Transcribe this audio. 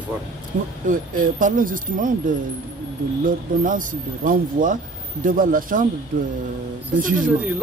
Parlons justement de l'ordonnance de renvoi devant la chambre de jugement.